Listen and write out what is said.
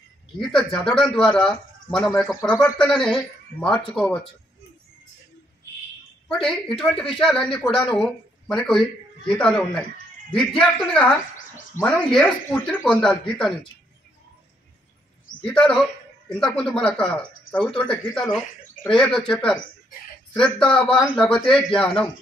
గీత చదవడం ద్వారా మనం యొక్క ప్రవర్తనని మార్చుకోవచ్చు. కాబట్టి ఇటువంటి విషయాలన్నీ కూడాను మనకు గీతలో ఉన్నాయి. విద్యార్థులుగా మనం ఏ స్ఫూర్తిని పొందాలి గీత నుంచి? గీతలో ఇంతకుముందు మనకు చదువుతుంటే గీతలో ప్రేయర్లో చెప్పారు, శ్రద్ధావాన్ లభతే జ్ఞానం.